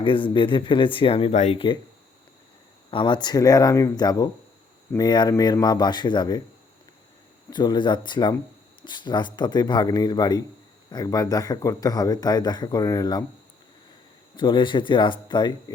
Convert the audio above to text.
Luggage বেঁধে ফেলেছি আমি বাইকে। আমার ছেলে আর আমি যাব, মেয়ে আর মেয়ের মা বাসে যাবে। চলে যাচ্ছিলাম রাস্তাতে ভাগ্নির বাড়ি, একবার দেখা করতে হবে তাই দেখা করে নিলাম। চলে এসেছি রাস্তায়।